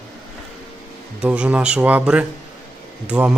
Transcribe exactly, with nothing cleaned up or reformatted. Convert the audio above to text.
Довжина швабри два.